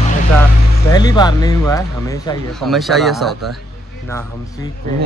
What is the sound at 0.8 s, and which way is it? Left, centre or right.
Speech, centre.